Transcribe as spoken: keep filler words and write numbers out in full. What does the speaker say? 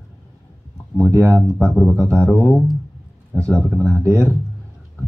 Kemudian Pak Purbakal Taru yang sudah berkenan hadir.